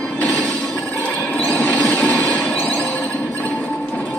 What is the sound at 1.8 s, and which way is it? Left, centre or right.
Train, centre.